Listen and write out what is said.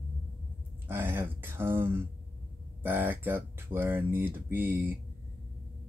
I have come back up to where I need to be.